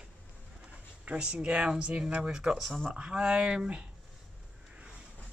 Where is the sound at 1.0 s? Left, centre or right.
Right.